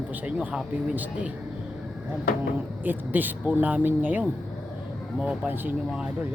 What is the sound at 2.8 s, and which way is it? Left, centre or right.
Speech, right.